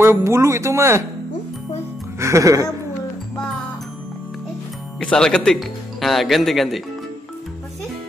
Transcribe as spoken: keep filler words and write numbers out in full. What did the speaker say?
Kue bulu itu mah. Kue bulu ba. Eh. Salah ketik. Nah, ganti ganti. Masih?